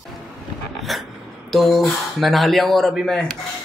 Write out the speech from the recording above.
तो मैं नहा लिया हूँ और अभी मैं